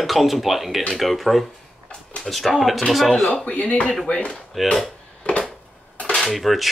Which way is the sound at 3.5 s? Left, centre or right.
Left.